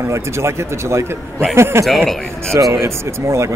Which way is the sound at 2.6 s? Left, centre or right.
Right.